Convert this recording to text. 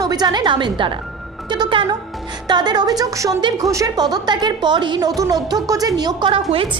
অভিযানে নামেন তারা। কিন্তু কেন? তাদের অভিযোগ, সন্দীপ ঘোষের পদত্যাগের পরই নতুন অধ্যক্ষ যে নিয়োগ করা হয়েছে।